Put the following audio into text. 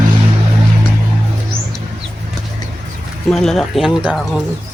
Malalaki ang dahon.